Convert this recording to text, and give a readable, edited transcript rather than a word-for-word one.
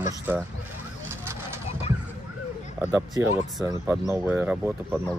Что адаптироваться под новую работу, под новые